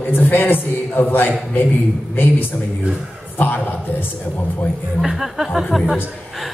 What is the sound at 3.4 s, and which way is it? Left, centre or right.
Speech, left.